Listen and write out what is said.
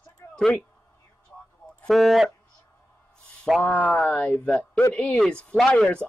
3, 4, 5. It is Flyers